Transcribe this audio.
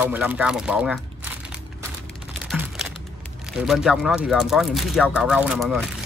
15k một bộ nha. Thì bên trong nó thì gồm có những chiếc dao cạo râu nè mọi người.